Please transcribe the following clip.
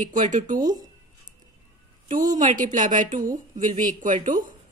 Equal to 2. 2 multiplied by 2 will be equal to